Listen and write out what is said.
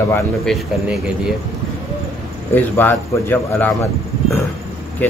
ज़बान में पेश करने के लिए इस बात को जब अलामत के।